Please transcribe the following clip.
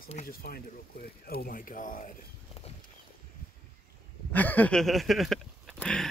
Let me just find it real quick. Oh my god.